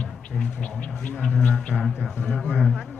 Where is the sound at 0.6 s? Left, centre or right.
Left.